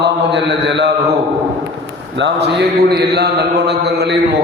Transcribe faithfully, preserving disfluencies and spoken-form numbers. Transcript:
அல்லாஹு ஜல்ல ஜலாலுஹு நாம் செய்யக்கூடிய எல்லா நல்வணக்கங்களையும்.